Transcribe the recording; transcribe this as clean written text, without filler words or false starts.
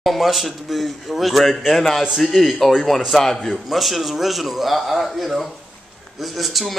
Want my shit to be original. Greg Nice. Oh, you want a side view? My shit is original. You know, it's too